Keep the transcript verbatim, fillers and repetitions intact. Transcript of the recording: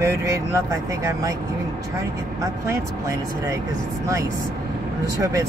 Motivated enough, I think I might even try to get my plants planted today because it's nice. I'm just hoping it's